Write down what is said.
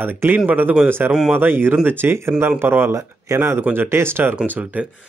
அதை க்ளீன் பண்ணுறது கொஞ்சம் சிரமமாக தான் இருந்துச்சு, இருந்தாலும் பரவாயில்ல, ஏன்னா அது கொஞ்சம் டேஸ்ட்டாக இருக்கும்னு சொல்லிட்டு.